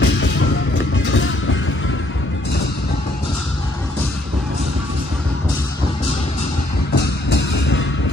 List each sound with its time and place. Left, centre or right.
0.0 s music: left
7.2 s music: left